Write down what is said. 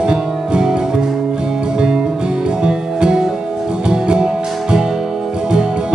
(no speech)